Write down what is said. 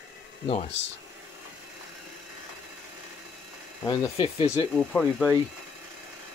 Nice. And the fifth visit will probably be